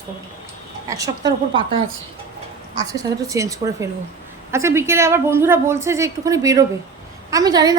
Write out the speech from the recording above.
এক সপ্তাহের ওপর পাতা আছে, আজকে চাদরটা চেঞ্জ করে ফেলবো। আজকে বিকেলে আবার বন্ধুরা বলছে যে একটুখানি বেরোবে, আমি জানি না।